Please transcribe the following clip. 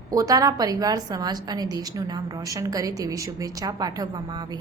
પોતાના પરિવાર, સમાજ અને દેશનું નામ રોશન કરે તેવી શુભેચ્છા પાઠવવામાં આવી.